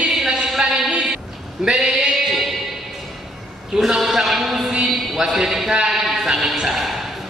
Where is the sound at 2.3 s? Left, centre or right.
Centre.